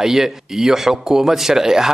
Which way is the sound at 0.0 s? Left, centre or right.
Centre.